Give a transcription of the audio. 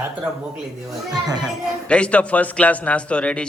જાત્રા મોકલી દેવા. ગઈશ તો ફર્સ્ટ ક્લાસ નાસ્તો રેડી.